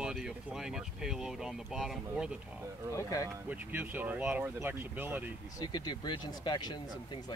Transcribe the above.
Of flying its payload on the bottom or the top. Okay. Which gives it a lot of flexibility. So you could do bridge inspections and things like